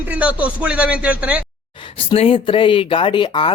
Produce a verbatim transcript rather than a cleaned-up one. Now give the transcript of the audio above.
ಎಂಟರಿಂದ ಹತ್ತು ಹಸುಗಳಿದಾವೆ ಅಂತ ಹೇಳ್ತಾನೆ. ಸ್ನೇಹಿತರೆ, ಈ ಗಾಡಿ.